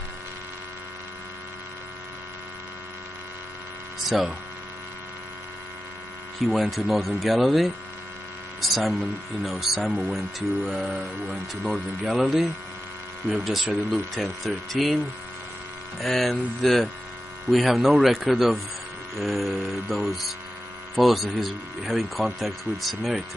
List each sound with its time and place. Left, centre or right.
6.4 s speech: centre
8.5 s hum: centre
9.4 s speech: centre
16.0 s speech: centre